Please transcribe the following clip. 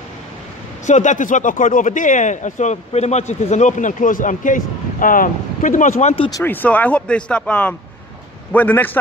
So that is what occurred over there. So pretty much it is an open and closed case. Pretty much 1, 2, 3. So I hope they stop when the next time.